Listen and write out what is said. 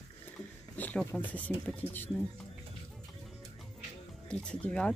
Шлепанцы симпатичные. 39.